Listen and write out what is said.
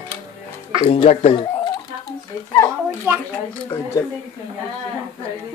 Oyuncak dayı. Oyuncak. Oyuncak.